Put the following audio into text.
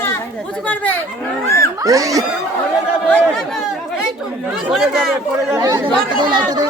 উঁচু করবে। এই। এই।